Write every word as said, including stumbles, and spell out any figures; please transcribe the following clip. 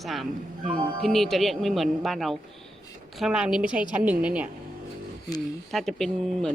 สามอืมที่นี่จะเรียกไม่เหมือนบ้านเรา ข้างล่างนี้ไม่ใช่ชั้นหนึ่งนะเนี่ย อืม ถ้าจะเป็นเหมือน